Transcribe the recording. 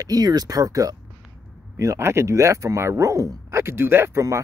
Ears perk up. You know, I can do that from my room. I could do that from my